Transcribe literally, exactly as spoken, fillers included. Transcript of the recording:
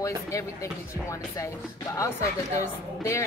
Voice everything that you want to say, but also that there's there.